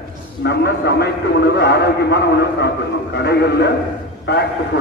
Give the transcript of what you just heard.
நம்ம சமைத்த உணவு, ஆரோக்கியமான உணவு சாப்பிடணும். கடைகள்ல பேக்டு ஃபுட்.